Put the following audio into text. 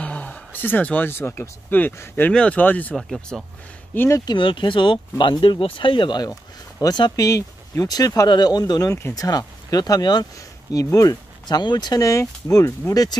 시세가 좋아질 수밖에 없어. 그 열매가 좋아질 수밖에 없어. 이 느낌을 계속 만들고 살려봐요. 어차피 6, 7, 8월의 온도는 괜찮아. 그렇다면 이 물, 작물 체내 물의